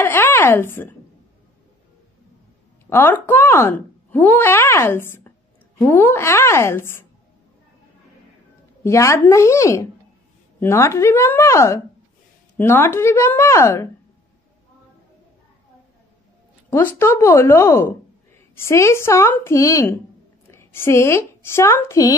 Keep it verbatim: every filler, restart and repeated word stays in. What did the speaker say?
Else? और कौन? Who else? Who else? याद नहीं? Not remember. Not remember. कुछ तो बोलो। Say something. Say something.